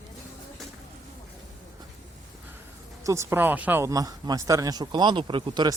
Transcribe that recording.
Тут справа ще одна майстерня шоколаду, про яку туристи